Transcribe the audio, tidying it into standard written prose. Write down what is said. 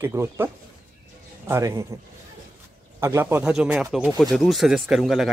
के ग्रोथ पर आ रहे हैं। अगला पौधा जो मैं आप लोगों को ज़रूर सजेस्ट करूंगा।